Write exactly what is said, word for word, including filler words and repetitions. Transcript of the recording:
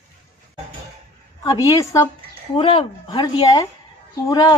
अब ये सब पूरा भर दिया है, पूरा।